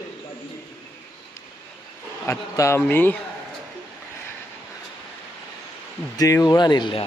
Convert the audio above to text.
आत्ता आम्ही देवळान येयल्ले.